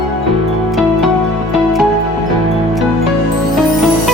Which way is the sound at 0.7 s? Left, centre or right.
Centre.